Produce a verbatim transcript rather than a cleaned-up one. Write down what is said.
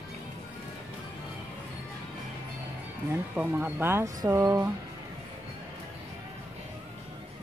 Yan po, mga baso.